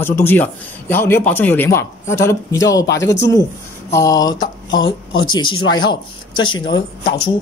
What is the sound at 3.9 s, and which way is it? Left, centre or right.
A man's voice, centre.